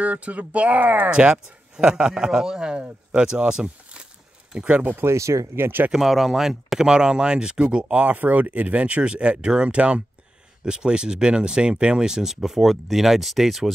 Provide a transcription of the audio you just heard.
To the bar. Tapped. Fourth gear, all it had. That's awesome. Incredible place here. Again, check them out online. Check them out online. Just Google Off-Road Adventures at Durhamtown. This place has been in the same family since before the United States was